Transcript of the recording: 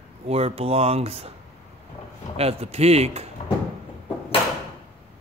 Where it belongs at the peak.